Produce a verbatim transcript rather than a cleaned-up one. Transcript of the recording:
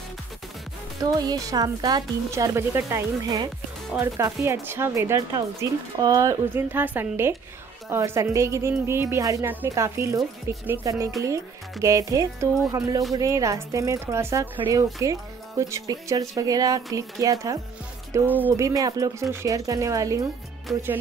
तो ये शाम का तीन चार बजे का टाइम है और काफ़ी अच्छा वेदर था उस दिन, और उस दिन था संडे, और संडे के दिन भी बिहारीनाथ में काफ़ी लोग पिकनिक करने के लिए गए थे। तो हम लोगों ने रास्ते में थोड़ा सा खड़े होके कुछ पिक्चर्स वगैरह क्लिक किया था, तो वो भी मैं आप लोगों के साथ शेयर करने वाली हूँ। तो चलिए।